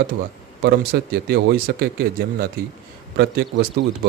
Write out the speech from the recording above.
અથવા પરમ સત્ય તે હોઈ શકે કે જેમનાથી પ્રત્યેક વસ્તુ ઉદ્ભવે.